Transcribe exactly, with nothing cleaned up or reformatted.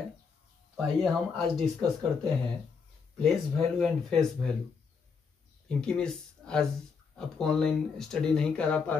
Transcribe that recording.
तो आइए हम आज डिस्कस करते हैं place value and face value. Pinky miss आज आपको ऑनलाइन स्टडी नहीं करा पा।